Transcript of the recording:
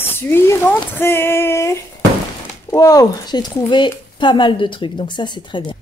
Je suis rentrée. Wow, j'ai trouvé pas mal de trucs, donc ça c'est très bien.